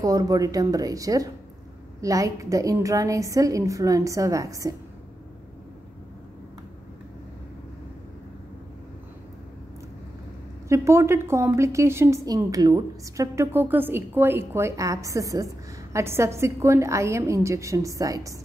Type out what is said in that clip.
Core body temperature, like the intranasal influenza vaccine. Reported complications include Streptococcus equi equi abscesses at subsequent IM injection sites.